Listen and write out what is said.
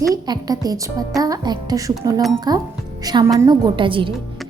একটা তেজপাতা, একটা শুকনো লঙ্কা, সামান্য গোটা জিরে।